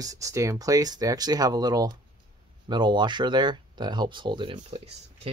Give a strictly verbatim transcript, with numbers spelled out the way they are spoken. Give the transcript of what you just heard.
Stay in place. They actually have a little metal washer there that helps hold it in place. Okay.